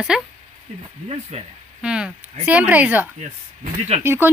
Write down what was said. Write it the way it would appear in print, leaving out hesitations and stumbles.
Sir? ಇದು designs ಬೇರೆ. Same price. S, digital. ಇದು.